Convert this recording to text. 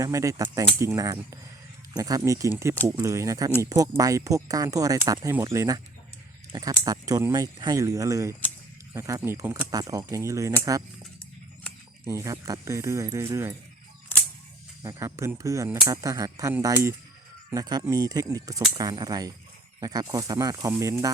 ไม่ได้ตัดแต่งกิ่งนาน นะครับ มีกิ่งที่ผุเลยนะครับ นี่พวกใบพวกก้านพวกอะไรตัดให้หมดเลยนะครับ ตัดจนไม่ให้เหลือเลย นะครับ นี่ผมก็ตัดออกอย่างนี้เลยนะครับ นี่ครับตัดเรื่อยๆเรื่อยๆนะครับ เพื่อนๆนะครับ ถ้าหากท่านใด นะครับ มีเทคนิคประสบการณ์อะไรนะครับ ก็สามารถคอมเมนต์ได้